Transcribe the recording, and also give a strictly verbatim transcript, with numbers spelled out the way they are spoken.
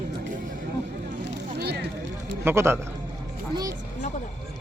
नको दादा. नको.